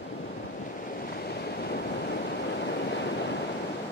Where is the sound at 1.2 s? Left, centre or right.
Left.